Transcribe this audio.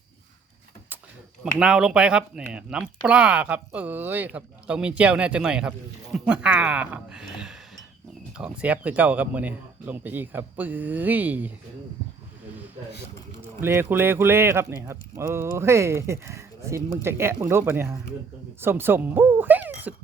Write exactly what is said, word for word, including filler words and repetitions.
หมักนาวลงไปครับนี่น้ำปลาครับ เอ้ยครับ ต้องมีแจ่วแน่จังหน่อยครับ ของแซ่บคือเก่าครับมื้อนี้ลงไปอีกครับปื้ย เลคูเลคูเลครับนี่ครับโอ้ย ซิมมึงจะแอะมึงดูปะเนี่ยฮะ ส้มส้มๆบู๊ยสุด